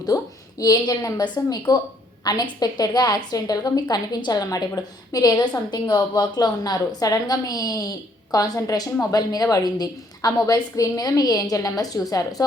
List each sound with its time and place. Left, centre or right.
0.1 s a woman's voice: left